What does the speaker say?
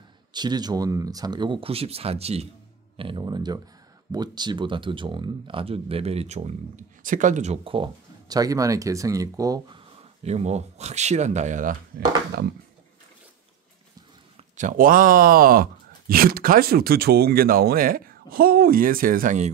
질이 좋은 상가, 요거 94G. 예, 요거는 이제 모찌보다 더 좋은 아주 레벨이 좋은, 색깔도 좋고 자기만의 개성이 있고 이거 뭐 확실한 다이아다. 예, 자, 와, 이거 갈수록 더 좋은 게 나오네. 호우, 이 세상에.